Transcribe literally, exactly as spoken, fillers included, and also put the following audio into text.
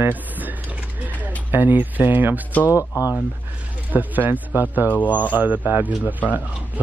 Miss anything. I'm still on the fence about the wall, uh, the bags in the front.